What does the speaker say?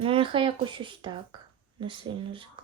Ну, нехай якось ось так. Не сильно.